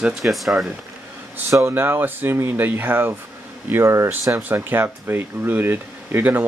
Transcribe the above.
Let's get started. So now, assuming that you have your Samsung Captivate rooted, you're going to